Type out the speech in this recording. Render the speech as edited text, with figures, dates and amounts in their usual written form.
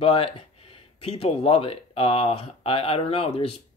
But people love it. I don't know. There's